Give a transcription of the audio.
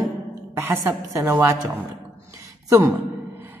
بحسب سنوات عمرك. ثم.